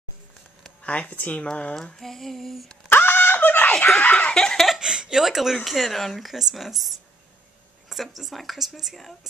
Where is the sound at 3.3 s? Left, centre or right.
Left.